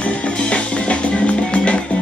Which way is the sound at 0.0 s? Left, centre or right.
Left.